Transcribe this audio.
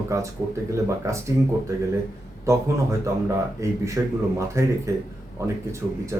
কাজ করতে গেলে বা কাস্টিং করতে গেলে তখনও হয়তো আমরা এই বিষয়গুলো মাথায় রেখে অনেক কিছু বিচার।